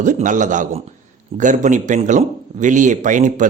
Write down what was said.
நல்லதாகும். கர்ப்பிணி பெண்களும் வெளியே பயணிப்பது.